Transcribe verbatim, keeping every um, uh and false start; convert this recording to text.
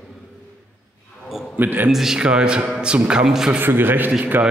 Mit Emsigkeit zum Kampfe für Gerechtigkeit.